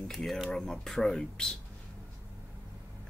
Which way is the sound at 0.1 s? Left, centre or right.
Centre.